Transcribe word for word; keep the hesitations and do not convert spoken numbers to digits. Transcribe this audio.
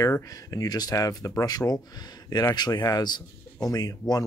And you just have the brush roll. It actually has only one.